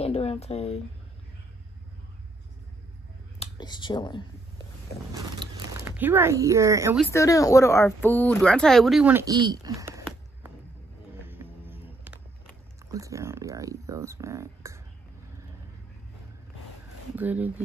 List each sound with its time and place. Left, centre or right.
0.0 s speech: left
3.3 s a sound: centre
5.1 s speech: centre
7.1 s speech: centre
11.2 s music: centre
12.9 s speech: centre
17.1 s speech: centre